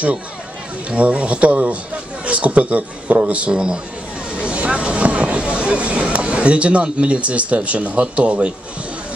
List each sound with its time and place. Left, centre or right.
0.8 s speech: right